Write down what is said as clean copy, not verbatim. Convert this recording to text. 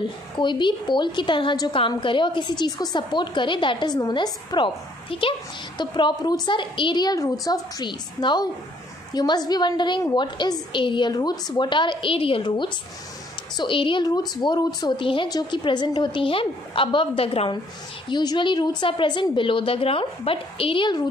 कोई भी पोल की तरह जो काम करे और किसी चीज़ को सपोर्ट करे, that is known as prop. ठीक है, तो prop roots are aerial roots of trees. Now you must be wondering what is aerial roots, what are aerial roots. So aerial roots वो रूट्स होती हैं जो कि प्रेजेंट होती हैं above the ground. Usually roots are present below the ground, but aerial roots